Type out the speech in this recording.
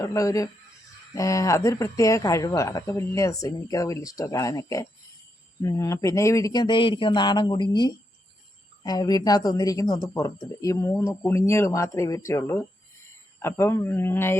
ഉള്ള ഒരു അതൊരു പ്രത്യേക കഴിവാണ്. അതൊക്കെ വലിയ രസം. എനിക്കത് വലിയ ഇഷ്ടമാണ് കാണാനൊക്കെ. പിന്നെ ഈ ഇരിക്കുന്ന ദേ ഇരിക്കുന്ന നാണം കുടുങ്ങി വീട്ടിനകത്ത് ഒന്നിരിക്കുന്നു, ഒന്ന് പുറത്ത്. ഈ മൂന്ന് കുണിഞ്ഞുകൾ മാത്രമേ വീട്ടിലുള്ളൂ. അപ്പം.